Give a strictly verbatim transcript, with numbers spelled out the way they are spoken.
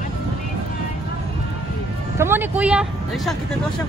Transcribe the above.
Kamo ni kuya. Ay siya, kita daw siya.